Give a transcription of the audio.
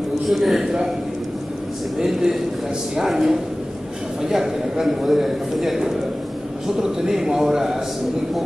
Producción nuestra se vende desde hace años Cafayate, la grande bodega de Cafayate. Nosotros tenemos ahora hace muy poco.